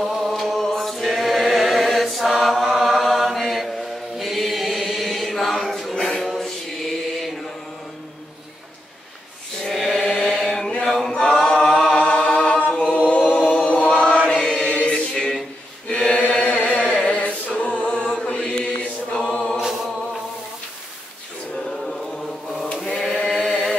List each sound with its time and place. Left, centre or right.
0.3 s choir: centre
4.2 s chant: centre
9.7 s chant: centre
11.1 s choir: centre
11.3 s a capella: centre
13.5 s choir: left
13.8 s chant: left
15.1 s a sound: centre
15.9 s chant: centre
17.6 s music: left
17.8 s mantra: centre
19.5 s a capella: centre
21.6 s chant: centre
23.1 s chant: centre